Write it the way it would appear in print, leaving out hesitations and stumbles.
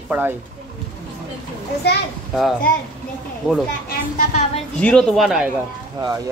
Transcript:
पढ़ाई। तो सर, हाँ। सर देखिए, बोलो। इसका m का पावर 0 तो 1 आएगा। हाँ।